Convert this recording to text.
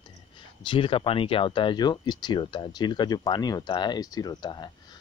हैं। झील का पानी क्या होता है, जो स्थिर होता है। झील का जो पानी होता है स्थिर होता है।